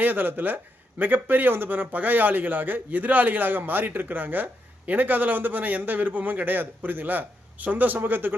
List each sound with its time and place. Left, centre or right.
0.0 s speech: right